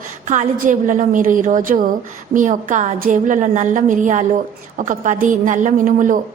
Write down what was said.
ఖాళీ జేబులలో మీరు ఈరోజు మీ యొక్క జేబులలో నల్ల మిరియాలు, ఒక 10 నల్ల మినుములు.